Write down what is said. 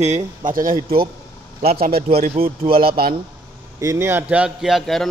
Pajaknya hidup, plat sampai 2028. Ini ada Kia Carens.